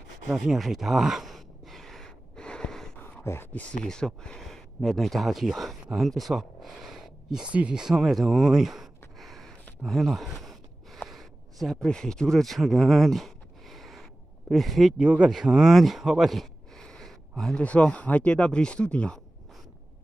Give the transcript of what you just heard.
Pra vir ajeitar. Olha, que serviço medonho tava aqui, ó. Tá vendo, pessoal? Que serviço medonho. Tá vendo, ó? Isso é a prefeitura de Chã Grande. Prefeito Diogo Alexandre. Olha aqui. Tá vendo, pessoal? Vai ter de abrir isso tudinho, ó.